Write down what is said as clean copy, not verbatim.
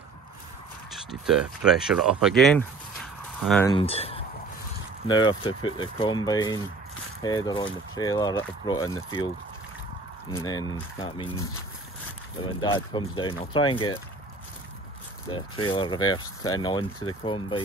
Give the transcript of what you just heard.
Just need to pressure it up again, and now I have to put the combine header on the trailer that I've brought in the field, and then that means that when Dad comes down, I'll try and get the trailer reversed and onto the combine.